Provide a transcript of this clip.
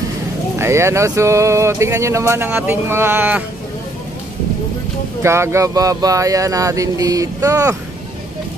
Ayan oh, so tingnan nyo naman ang ating mga kagababayan natin dito.